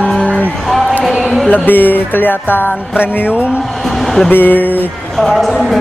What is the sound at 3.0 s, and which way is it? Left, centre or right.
Speech, left.